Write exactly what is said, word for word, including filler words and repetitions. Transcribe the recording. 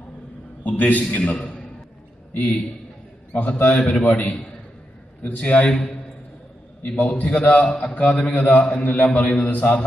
ഉദ്ദേശിക്കുന്നത്. ഈ മഹത്തായ പരിപാടി തീർച്ചയായും ഈ ബൗദ്ധികത, അക്കാദമികത എന്നെല്ലാം പറയുന്നത് സാധാരണ.